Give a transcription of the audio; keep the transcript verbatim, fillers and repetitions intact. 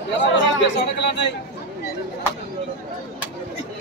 யாராவது ஒரு ஆள் பேச அடக்கலானே.